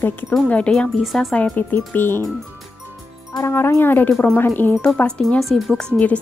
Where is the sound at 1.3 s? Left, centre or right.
Left.